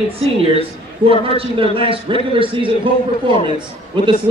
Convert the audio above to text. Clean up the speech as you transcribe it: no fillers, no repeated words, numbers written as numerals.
Seniors who are marching their last regular season home performance with the